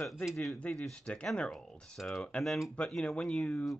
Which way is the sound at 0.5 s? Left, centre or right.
Centre.